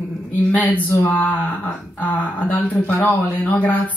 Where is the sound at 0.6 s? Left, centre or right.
Left.